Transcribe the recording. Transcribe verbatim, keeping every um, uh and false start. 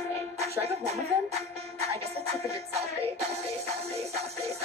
Should I go home with him? I guess I took a good selfie. Selfie, selfie, selfie.